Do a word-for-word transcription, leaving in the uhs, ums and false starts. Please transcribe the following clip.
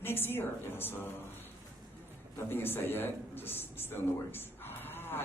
Next year. Yeah, so nothing is set yet. Just still in the works. Ah.